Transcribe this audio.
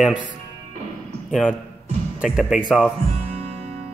Amps, you know, take the base off.